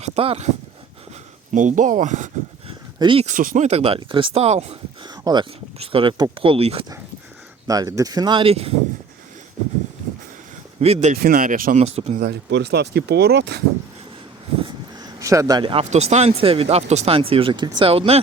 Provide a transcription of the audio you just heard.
Шахтар, Молдова, Рік, Сосну і так далі. Кристал. Отак, скажу, як по колу їхати. Далі дельфінарій. Від дельфінарія, що наступне далі? Бориславський поворот. Ще далі автостанція. Від автостанції вже кільце одне.